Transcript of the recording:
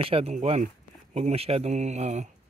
Masyadong kuwan. Huwag masyadong.